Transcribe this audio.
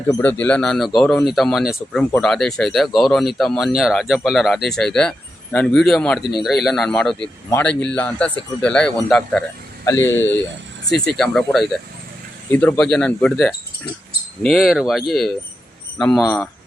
ಬಿಡೋದಿಲ್ಲ. ನಾನು ಗೌರವಾನ್ವಿತ ಮಾನ್ಯ ಸುಪ್ರೀಂ ಕೋರ್ಟ್ ಆದೇಶ ಇದೆ, ಗೌರವಾನ್ವಿತ ಮಾನ್ಯ ರಾಜ್ಯಪಾಲರ ಆದೇಶ ಇದೆ, ನಾನು ವೀಡಿಯೋ ಮಾಡ್ತೀನಿ ಅಂದರೆ ಇಲ್ಲ, ನಾನು ಮಾಡೋಂಗಿಲ್ಲ ಅಂತ ಸೆಕ್ಯೂರಿಟಿ ಎಲ್ಲ ಒಂದಾಗ್ತಾರೆ. ಅಲ್ಲಿ CC camera ಕೂಡ ಇದೆ. ಇದ್ರ ಬಗ್ಗೆ ನಾನು ಬಿಡದೆ ನೇರವಾಗಿ ನಮ್ಮ.